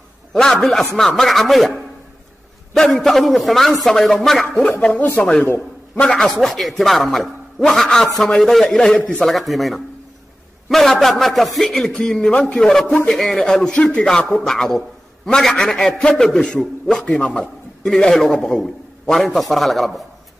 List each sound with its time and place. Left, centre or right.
0.3 s speech: centre
4.8 s a man's voice: left
13.1 s speech: centre
13.4 s a man's voice: centre